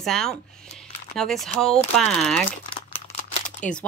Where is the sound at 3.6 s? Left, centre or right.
Centre.